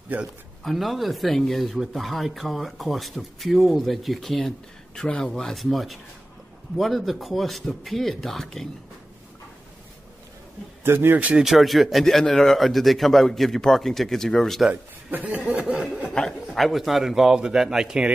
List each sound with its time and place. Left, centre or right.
0.7 s speech: centre
10.8 s a man's voice: right
11.3 s speech: centre
14.7 s a man's voice: right
15.3 s snicker: centre
16.1 s a man's voice: centre